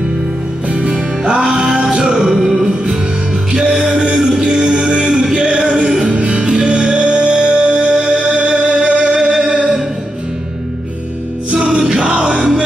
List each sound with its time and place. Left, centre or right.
0.8 s music: right
3.5 s music: right
6.0 s music: right
9.1 s music: centre
9.5 s music: right
11.5 s music: right